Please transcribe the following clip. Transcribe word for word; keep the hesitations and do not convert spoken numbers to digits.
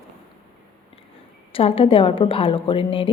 চালটা দেওয়ার পর ভালো করে নেড়ে।